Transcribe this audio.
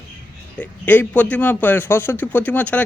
এই প্রতিমা, সরস্বতী প্রতিমা ছাড়া।